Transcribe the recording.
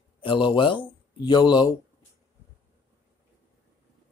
LOL, YOLO.